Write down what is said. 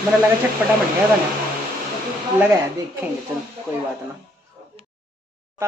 मैंने लगा चटपटा बन गया था ना, लगा है, देखेंगे, चल कोई बात ना।